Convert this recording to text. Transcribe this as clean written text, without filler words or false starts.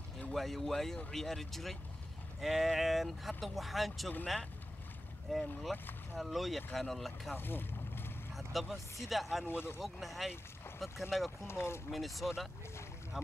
Ee waaye waaye u ciyaari jiray. Hadda waxaan joognaa lagta loo yaqaano Lake Calhoun. Haddaba sida aan wada ognahay, dadkanaga ku nool Minnesota.